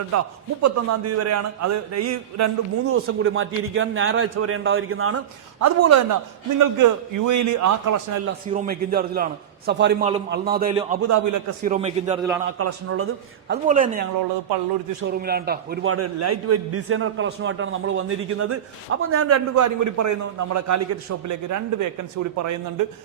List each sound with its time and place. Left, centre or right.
0.1 s a man's voice: right
5.5 s a man's voice: right
8.5 s a man's voice: right
11.1 s a man's voice: right
11.6 s a man's voice: centre
12.5 s a man's voice: right
13.5 s a man's voice: right